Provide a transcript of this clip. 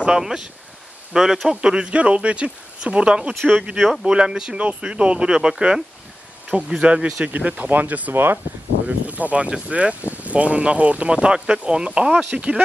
Azalmış. Böyle çok da rüzgar olduğu için su buradan uçuyor gidiyor. Buğlem de şimdi o suyu dolduruyor bakın. Çok güzel bir şekilde tabancası var. Böyle su tabancası. Onunla hortuma taktık. Aa, şekiller.